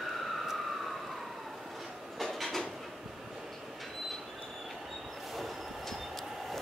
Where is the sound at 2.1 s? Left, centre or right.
Centre.